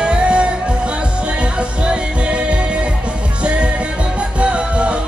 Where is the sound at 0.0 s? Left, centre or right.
Right.